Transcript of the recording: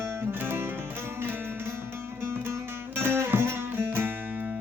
(no speech)